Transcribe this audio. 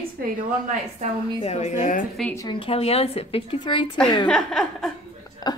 Newsfeed, a one night stand with musical theatre featuring Kelly Ellis at 53-2.